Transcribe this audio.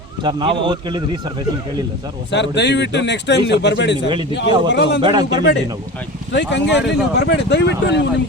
Sir, ನಾವು ಅವತ್ತು ಕೇಳಿದ್ resurfacing ಕೇಳಿಲ್ಲ ಸರ್. ಸರ್, ದಯವಿಟ್ಟು ನೆಕ್ಸ್ಟ್ ಟೈಮ್ ನೀವು ಬರಬೇಡಿ ಸರ್. ಅವ್ರು ಹೇಳಿದ್ದಕ್ಕೆ ಅವತ್ತು ಬೇಡ ಬರಲ್ಲ ಅಂದ್ರೆ ನೀವು ಬರಬೇಡಿ. ಅಂತ ಹೇಳಿದ್ವಿ ನಾವು. ಸ್ಟ್ರೈಕ್ ಹಂಗೆ ಇರಲಿ, ನೀವು ಬರಬೇಡಿ. ದಯವಿಟ್ಟು ನೀವು ನಿಮ್ಮ.